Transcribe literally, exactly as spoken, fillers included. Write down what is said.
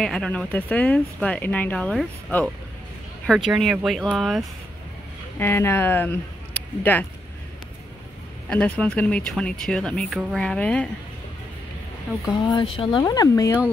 I don't know what this is, but nine dollars. Oh, Her Journey of Weight Loss and um, Death. And this one's gonna be twenty-two. Let me grab it. Oh gosh, I love when a male